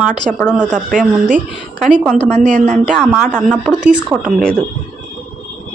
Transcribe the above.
మాట చెప్పడంలో తప్పేముంది? కానీ కొంతమంది ఏంటంటే ఆ మాట అన్నప్పుడు తీసుకోవటం లేదు.